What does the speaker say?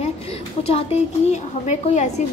वो चाहते हैं कि हमें कोई ऐसी।